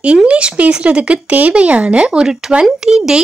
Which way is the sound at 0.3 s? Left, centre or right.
Right.